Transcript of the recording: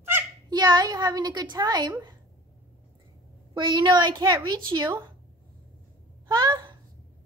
Yeah, you're having a good time. Where you know I can't reach you. Huh?